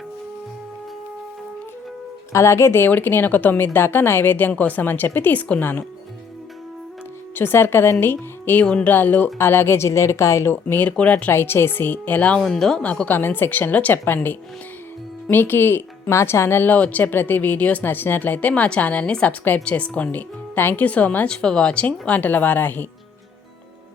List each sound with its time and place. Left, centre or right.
2.3 s a woman's voice: left
7.3 s a woman's voice: left
8.6 s a woman's voice: centre
8.9 s speech: left
10.5 s a woman's voice: left
11.3 s a woman's voice: left
12.4 s speech: centre
12.8 s a woman's voice: left
13.1 s a woman's voice: left
13.9 s a woman's voice: left
16.7 s a woman's voice: left
21.2 s a woman's voice: centre; by 22.9 s left